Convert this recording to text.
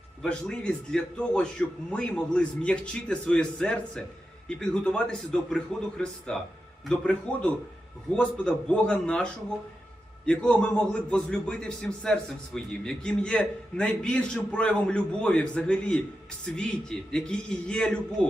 Важливість для того, щоб ми могли зм'якчити своє серце і підготуватися до приходу Христа, до приходу Господа Бога нашого, якого ми могли б возлюбити всім серцем своїм, яким є найбільшим проявом любові взагалі в світі, який і є любов.